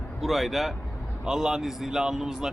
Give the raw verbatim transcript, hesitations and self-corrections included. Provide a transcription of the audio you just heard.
Burayı da Allah'ın izniyle alnımızın